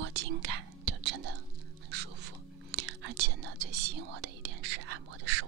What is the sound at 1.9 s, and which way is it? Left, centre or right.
Whispering, right.